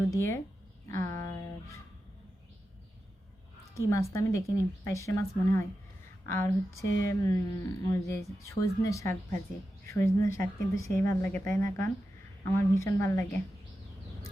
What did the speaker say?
দিয়ে, আর কি মাছ তো আমি দেখিনি, পাইশে মাছ মনে হয়। আর হচ্ছে ওই যে সজনে শাক ভাজি। সজনে শাক কিন্তু সেই ভালো লাগে, তাই না? কারণ আমার ভীষণ ভালো লাগে।